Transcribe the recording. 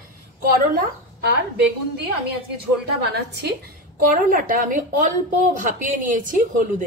করলা আর বেগুন দিয়ে আমি আজকে ঝোলটা বানাচ্ছি। করলাটা আমি অল্প ভাপিয়ে নিয়েছি হলুদে।